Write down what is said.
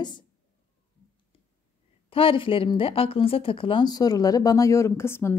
Tariflerimde aklınıza takılan soruları bana yorum kısmında